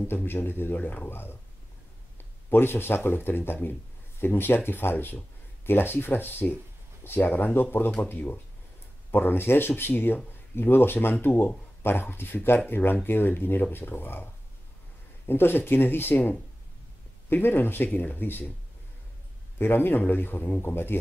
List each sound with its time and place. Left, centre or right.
0.1 s speech: left
2.5 s speech: left
15.2 s speech: left
17.3 s speech: left
19.6 s speech: left